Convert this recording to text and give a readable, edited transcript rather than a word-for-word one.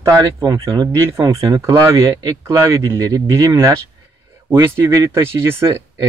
Tarih fonksiyonu, dil fonksiyonu, klavye, ek klavye dilleri, birimler, USB veri taşıyıcısı.